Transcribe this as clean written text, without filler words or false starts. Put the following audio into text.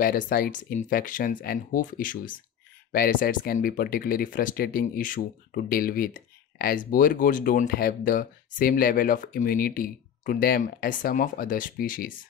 parasites, infections, and hoof issues. Parasites can be particularly frustrating issue to deal with, as Boer goats don't have the same level of immunity to them as some of other species.